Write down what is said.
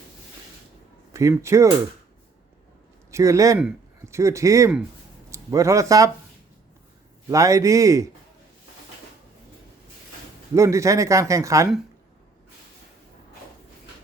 พิมพ์ชื่อ ชื่อเล่น ชื่อทีม เบอร์โทรศัพท์ Line ID รุ่นที่ใช้ในการแข่งขัน